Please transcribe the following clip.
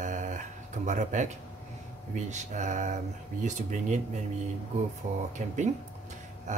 Kembara pack, which we used to bring it when we go for camping.